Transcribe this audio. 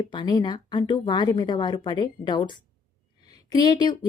పనేనా అంటూ వారి మీద వారు పడే డౌట్స్. క్రియేటివ్.